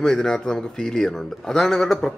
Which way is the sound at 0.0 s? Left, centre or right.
Centre.